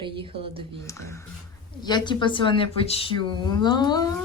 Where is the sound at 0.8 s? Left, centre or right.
Centre.